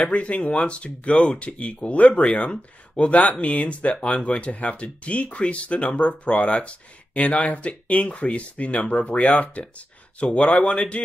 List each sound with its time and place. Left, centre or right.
0.0 s speech: left